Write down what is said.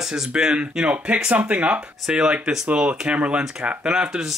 Has been, you know, pick something up, say like this little camera lens cap. Then I have to